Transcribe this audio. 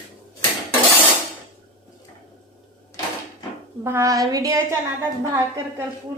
व्हिडिओच्या नादात भाकर करपूर.